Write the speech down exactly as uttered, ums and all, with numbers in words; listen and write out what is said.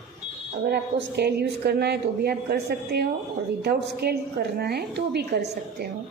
अगर आपको scale use करना है तो भी आप कर सकते हो और विदाउट स्केल करना है तो भी कर सकते हो।